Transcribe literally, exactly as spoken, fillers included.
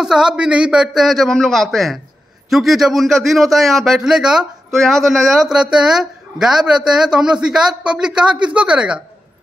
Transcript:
साहब भी नहीं बैठते हैं जब हम लोग आते हैं, क्योंकि जब उनका दिन होता है यहाँ बैठने का तो यहाँ तो नजारत रहते हैं, गायब रहते हैं। तो हम लोग शिकायत पब्लिक कहाँ किसको करेगा?